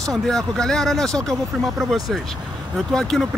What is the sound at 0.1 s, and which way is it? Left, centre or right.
Speech, centre.